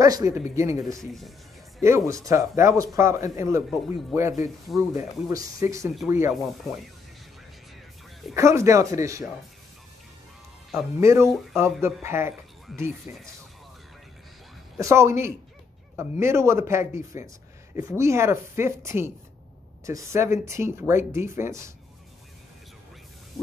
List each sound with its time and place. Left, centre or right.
0.0 s speech: centre
5.3 s speech: centre
8.4 s speech: centre
10.7 s speech: centre
14.8 s speech: centre